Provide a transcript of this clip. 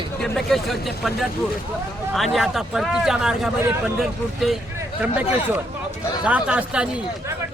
त्र्यंबकेश्वर ते पंढरपूर आणि आता परतीच्या मार्गामध्ये पंढरपूर ते त्र्यंबकेश्वर जात असताना.